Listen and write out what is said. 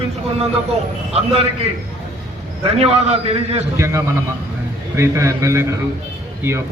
అందరికీ ధన్యవాదాలు తెలియజేస్తూ, ముఖ్యంగా మన ప్రీతం ఎమ్మెల్యే గారు ఈ యొక్క.